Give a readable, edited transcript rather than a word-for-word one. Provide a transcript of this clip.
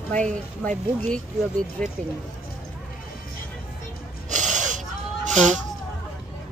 My boogie will be dripping.